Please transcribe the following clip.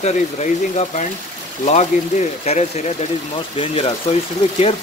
Water is rising up and log in the terrace area, that is most dangerous. So you should be careful.